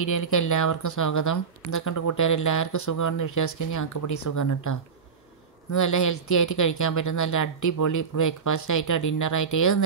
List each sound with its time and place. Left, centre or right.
0.0 s speech: left